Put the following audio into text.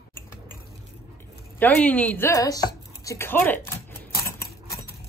Now you need this to cut it.